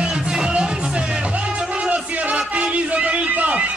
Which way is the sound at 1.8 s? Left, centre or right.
Right.